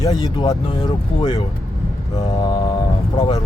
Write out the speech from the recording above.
Я їду одною рукою, в правой.